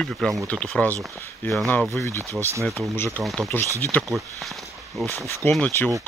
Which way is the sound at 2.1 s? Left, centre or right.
Right.